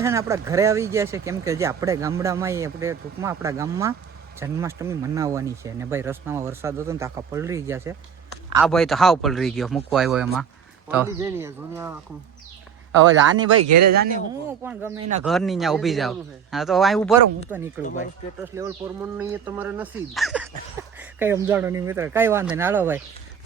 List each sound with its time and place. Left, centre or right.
0.0 s speech: centre
13.6 s a man's voice: right
14.6 s speech: centre